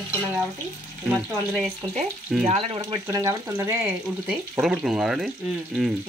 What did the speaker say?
కాబట్టి మొత్తం అందులో వేసుకుంటే ఆల్రెడీ ఉడకబెట్టుకున్నాం కాబట్టి తొందరగా ఉడుకుతాయి. ఉడకబెట్టుకున్నాం ఆల్రెడీ.